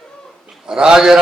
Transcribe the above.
Raja.